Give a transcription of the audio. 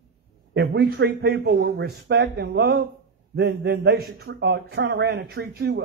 If we treat people with respect and love, then they should turn around and treat you with